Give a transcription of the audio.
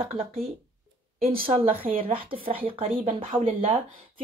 تقلقي، إن شاء الله خير، راح تفرحي قريبا بحول الله.